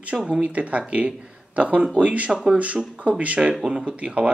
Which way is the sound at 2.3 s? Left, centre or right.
Centre.